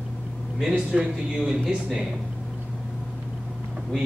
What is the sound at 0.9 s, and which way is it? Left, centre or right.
Speech, centre.